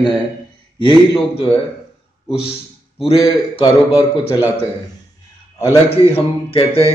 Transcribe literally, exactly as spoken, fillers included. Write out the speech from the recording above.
है, यही लोग जो है उस पूरे कारोबार को चलाते हैं। हालांकि हम कहते हैं।